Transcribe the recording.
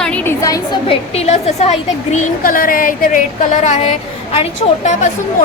आणि डिझाईन्स भेटतीलच. जसं हा इथे ग्रीन कलर आहे, इथे रेड कलर आहे आणि छोट्यापासून.